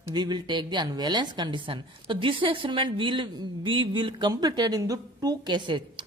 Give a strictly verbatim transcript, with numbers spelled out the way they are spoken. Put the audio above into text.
We will take the unbalanced condition. So this experiment will we will completed in the two cases.